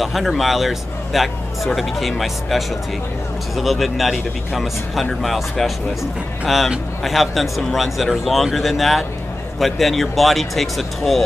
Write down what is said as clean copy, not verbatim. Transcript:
The 100 milers, that sort of became my specialty, which is a little bit nutty to become a 100-mile specialist. I have done some runs that are longer than that, but then your body takes a toll.